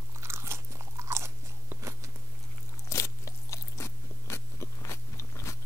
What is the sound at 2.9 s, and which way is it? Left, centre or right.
Biting, left.